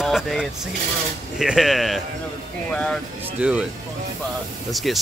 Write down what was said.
All day at SeaWorld. Yeah. Another 4 hours. Let's do it. Let's get